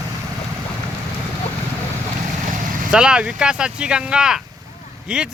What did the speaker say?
चला, विकासाची गंगा हीच.